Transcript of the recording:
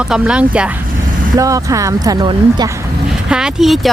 กำลังจะ รอข้ามถนนจ้ะ หาที่จอด